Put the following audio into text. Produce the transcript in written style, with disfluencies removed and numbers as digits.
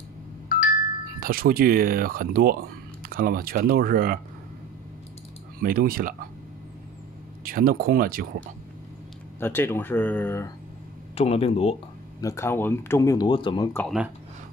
它数据很多，看了吗？全都是没东西了，全都空了几乎。那这种是中了病毒，那看我们中病毒怎么搞呢？